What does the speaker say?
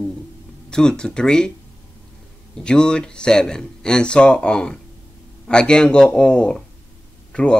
2 to 3, Jude 7, and so on. I can go all through.